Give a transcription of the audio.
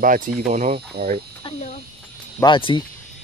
Bye, T. You going home? All right. I know. Bye, T.